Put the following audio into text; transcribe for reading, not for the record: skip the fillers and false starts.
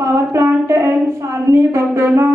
Power plant and Sarni Bondona.